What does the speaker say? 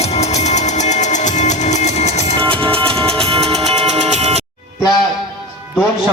त्या दोन.